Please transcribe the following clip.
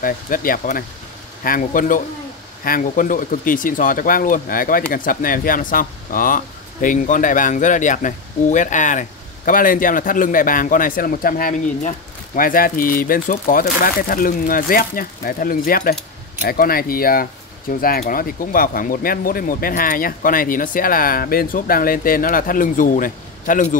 Đây, rất đẹp các bác này. Hàng của quân đội, hàng của quân đội cực kỳ xịn sò cho các bác luôn. Đấy, các bác chỉ cần sập này cho em là xong. Đó, hình con đại bàng rất là đẹp này, USA này. Các bác lên cho em là thắt lưng đại bàng, con này sẽ là 120.000 nhá. Ngoài ra thì bên shop có cho các bác cái thắt lưng dép nhá. Đấy, thắt lưng dép đây. Đấy, con này thì chiều dài của nó thì cũng vào khoảng 1m1 đến 1m2 nhá. Con này thì nó sẽ là bên shop đang lên tên nó là thắt lưng dù này, thắt lưng dù.